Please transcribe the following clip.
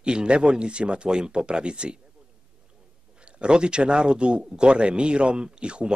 i nevoljnicima tvojim po pravici. Rodit će narodu gore mirom i.